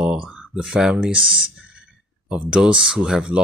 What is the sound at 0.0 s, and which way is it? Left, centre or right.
Speech, centre.